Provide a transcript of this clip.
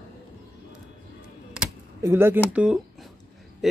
এগুলা কিন্তু।